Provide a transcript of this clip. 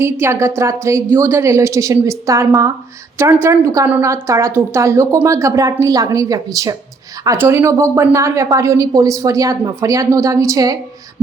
ત્યાં ગત રાત્રે દિયોદર રેલવે સ્ટેશન વિસ્તારમાં ત્રણ ત્રણ દુકાનોના તાળા તૂટતા લોકોમાં ગભરાટની લાગણી વ્યાપી છે. આ ચોરીનો ભોગ બનનાર વેપારીઓની પોલીસ ફરિયાદમાં ફરિયાદ નોંધાવી છે.